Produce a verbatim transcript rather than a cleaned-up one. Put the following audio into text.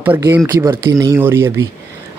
पर गेम की भर्ती नहीं हो रही अभी।